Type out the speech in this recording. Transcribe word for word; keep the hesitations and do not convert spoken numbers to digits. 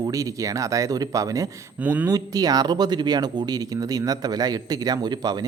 കൂടിയിരിക്കുകയാണ്. അതായത് ഒരു പവന് മുന്നൂറ്റി അറുപത് രൂപയാണ് കൂടിയിരിക്കുന്നത്. ഇന്നത്തെ വില എട്ട് ഗ്രാം ഒരു പവന്.